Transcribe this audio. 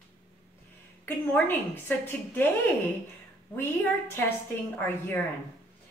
Good morning. So today we are testing our urine.